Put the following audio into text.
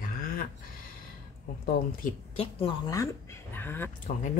Đó, con tôm thịt chắc ngon lắm. Đó, còn cái